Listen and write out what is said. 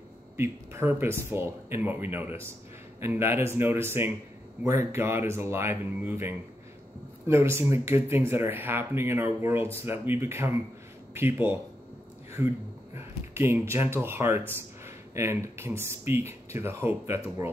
Be purposeful in what we notice. And that is noticing where God is alive and moving, noticing the good things that are happening in our world so that we become people who gain gentle hearts and can speak to the hope that the world.